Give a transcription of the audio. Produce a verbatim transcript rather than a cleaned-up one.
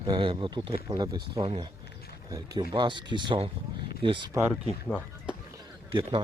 Bo tutaj po lewej stronie kiełbaski są. Jest parking na piętnaście.